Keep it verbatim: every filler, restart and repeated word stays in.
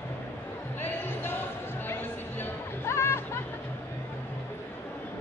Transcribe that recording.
Résistance. Bravo, c'est bien.